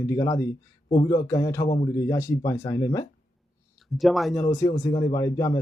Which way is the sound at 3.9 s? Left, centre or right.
Centre.